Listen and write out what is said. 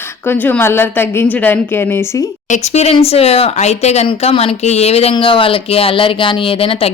కొంచెం అల్లరి తగ్గించడానికి అనేసి. ఎక్స్పీరియన్స్ అయితే కనుక మనకి ఏ విధంగా వాళ్ళకి అల్లరి కానీ ఏదైనా.